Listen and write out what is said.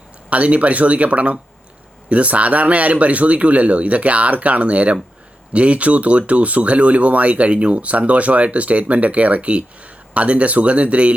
അതിനി പരിശോധിക്കപ്പെടണം. ഇത് സാധാരണ ആരും പരിശോധിക്കൂലല്ലോ. ഇതൊക്കെ ആർക്കാണ് നേരം? ജയിച്ചു, തോറ്റു, സുഖലോലുപമായി കഴിഞ്ഞു, സന്തോഷമായിട്ട് സ്റ്റേറ്റ്മെൻറ്റൊക്കെ ഇറക്കി അതിന്റെ സുഖനിദ്രയിൽ.